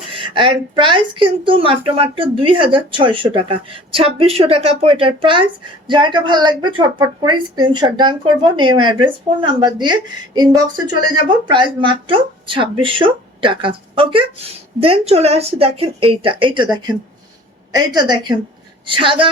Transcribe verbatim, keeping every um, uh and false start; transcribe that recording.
And price কিন্তু মাত্র মাত্র দুই হাজার ছয়শো টাকা, ছাব্বিশশো টাকা পর এটার প্রাইস। যার এটা ভালো লাগবে ঝটপট করে স্ক্রিনশট ডান করবো, name, address, phone number দিয়ে ইনবক্সে চলে যাব। প্রাইস মাত্র ছাব্বিশশো টাকা। ওকে, দেন চলে আসছে দেখেন এইটা, এইটা দেখেন, এইটা দেখেন সাদা।